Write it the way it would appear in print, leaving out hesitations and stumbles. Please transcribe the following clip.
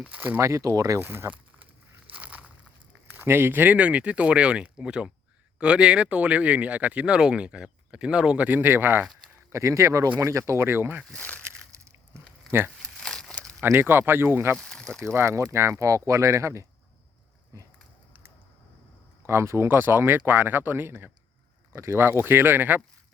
เป็นไม้ที่โตเร็วนะครับ เนี่ยอีกชนิดหนึ่งนี่ที่โตเร็วนี่คุณผู้ชม เกิดเองและโตเร็วเองนี่ไอ้กฐินนรงค์นี่ครับกฐินนรงค์กฐินเทพากฐินเทพนรงค์พวกนี้จะโตเร็วมาก เนี่ย อันนี้ก็พะยูงครับ ก็ถือว่างดงามพอควรเลยนะครับนี่ ความสูงก็2 เมตรกว่านะครับต้นนี้นะครับ ก็ถือว่าโอเคเลยนะครับ